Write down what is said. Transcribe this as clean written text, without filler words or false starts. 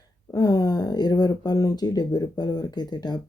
20 రూపాయల నుంచి 70 రూపాయల వరకు అయితే టాప్.